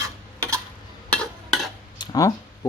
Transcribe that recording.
เอา